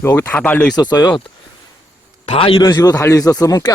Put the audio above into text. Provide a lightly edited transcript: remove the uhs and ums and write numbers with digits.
여기 다 달려 있었어요. 다 이런 식으로 달려 있었으면 꽤.